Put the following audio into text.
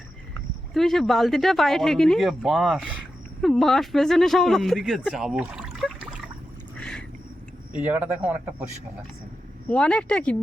তুমি সে বালতিটা পায়ে ঠেকিনি, বাঁশ বাঁশ পেছনে সব কোন দিকে যাবো? এই জায়গাটা দেখো অনেকটা পরিষ্কার লাগছে। অনেকটা কি।